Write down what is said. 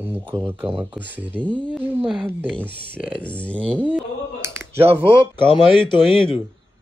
Vamos colocar uma coceirinha e uma ardênciazinha. Já vou. Calma aí, tô indo.